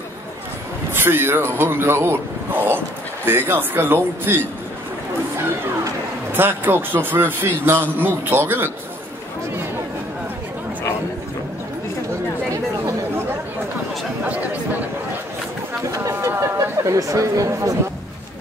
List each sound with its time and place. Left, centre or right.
0.9 s speech: right
6.3 s a man's voice: right
14.2 s chatter: right
15.9 s speech: right